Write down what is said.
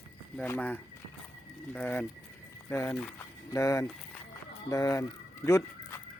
เดินมา เดิน เดิน เดิน เดิน หยุด